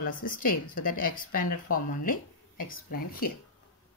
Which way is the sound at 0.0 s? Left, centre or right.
Left.